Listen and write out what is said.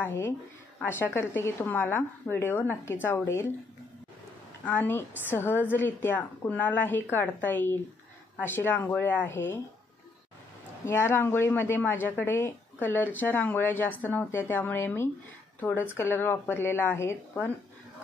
आहे. आशा करते की तुम्हाला व्हिडिओ नक्कीच आवडेल आणि सहजरित्या कुणालाही काढता येईल अशी रांगोळी आहे. या रांगोळीमध्ये माझ्याकडे कलरच्या रांगोळ्या जास्त नव्हत्या, त्यामुळे मी थोडंच कलर वापरलेला आहे, पण.